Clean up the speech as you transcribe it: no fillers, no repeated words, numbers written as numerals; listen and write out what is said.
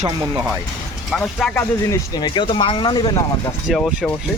সম্পন্ন হয়। মানুষ টাকা দিয়ে জিনিস নেবে, কেউ তো মাংনা নেবে না আমার কাছে। জি অবশ্যই অবশ্যই।